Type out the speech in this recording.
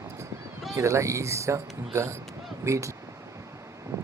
இதெல்லாம் ஈஸியாக உங்கள் வீட்டில்.